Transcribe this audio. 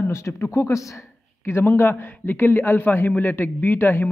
نو سټریپټوکوکس کې زمونږ لیکل الفا هیمولیټیک، بیټا.